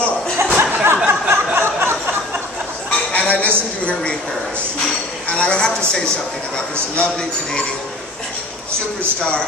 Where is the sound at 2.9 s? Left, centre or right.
Left.